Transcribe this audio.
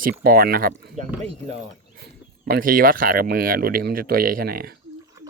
10 ปอนด์นะครับ ยังไม่รอด บางทีวัดขาดกับมืออะดูดิมันจะตัวใหญ่แค่ไหนอะ